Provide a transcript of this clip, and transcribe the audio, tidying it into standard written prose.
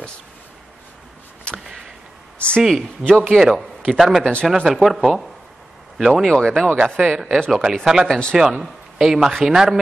Si yo quiero quitarme tensiones del cuerpo, lo único que tengo que hacer es localizar la tensión e imaginarme.